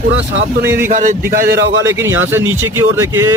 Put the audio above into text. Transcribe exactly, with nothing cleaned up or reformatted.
पूरा साफ तो नहीं दिखा दिखाई दे रहा होगा, लेकिन यहाँ से नीचे की ओर देखिए।